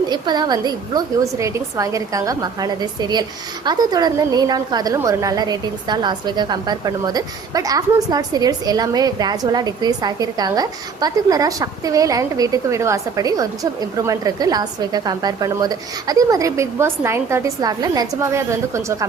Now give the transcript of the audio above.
இப்போ தான் வந்து இவ்வளோ ஹியூஜ் ரேட்டிங்ஸ் வாங்கியிருக்காங்க மகாநதி சீரியல். அதை தொடர்ந்து நீ நான் காதலும் ஒரு நல்ல ரேட்டிங்ஸ் தான் லாஸ்ட் வீக்கை கம்பேர் பண்ணும்போது. But afternoon slot serials எல்லாமே கிராஜுவலாக டிக்ரீஸ் ஆகியிருக்காங்க. பர்டிகுலராக சக்திவேல் அண்ட் வீட்டுக்கு வீடு வாசப்படி கொஞ்சம் இம்ப்ரூவ்மெண்ட் இருக்குது லாஸ்ட் வீக்கை கம்பேர் பண்ணும்போது. அதே மாதிரி பிக் பாஸ் 9:30 ஸ்லாட்டில் நிஜமாவே அது வந்து கொஞ்சம்.